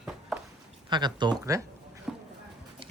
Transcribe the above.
พากันตกเด้